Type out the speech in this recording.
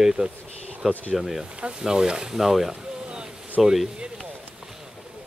たつき、たつきじゃねえや。直哉、直哉。 Sorry。